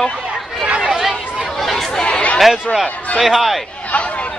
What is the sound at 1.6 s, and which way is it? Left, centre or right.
Chatter, centre.